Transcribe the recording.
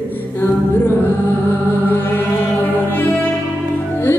ታምራት።